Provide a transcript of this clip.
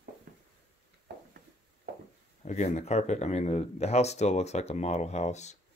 Again, the carpet, I mean, the house still looks like a model house.